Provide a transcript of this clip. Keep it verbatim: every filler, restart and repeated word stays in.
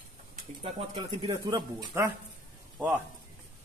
Tem que estar com aquela temperatura boa, tá? Ó.